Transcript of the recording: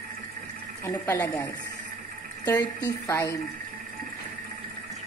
Ano pala guys? 35.